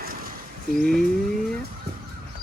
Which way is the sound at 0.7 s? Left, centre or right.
Centre.